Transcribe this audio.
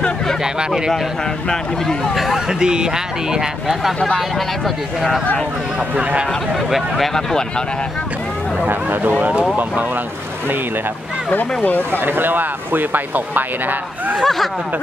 ดีใจมากที่ได้เจอ ทางด้านที่ไม่ดี ดีฮะดีฮะเดี๋ยวตามสบายนะฮะไลฟ์สดอยู่ใช่ไหมครับโอเคขอบคุณนะฮะแวะมาป่วนเขานะฮะ ครับเราดูพี่บอมเขากำลังนี่เลยครับ แล้วว่าไม่ work อันนี้เขาเรียกว่าคุยไปตกไปนะฮะ